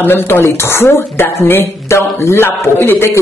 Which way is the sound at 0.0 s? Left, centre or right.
Left.